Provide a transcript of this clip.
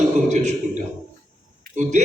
కొని తెచ్చుకుంటావు. నువ్వు.